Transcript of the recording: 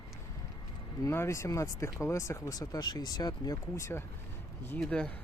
На 18 колесах, висота 60, м'якуся, їде.